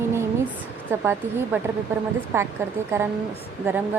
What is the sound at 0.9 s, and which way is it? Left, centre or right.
Speech, centre.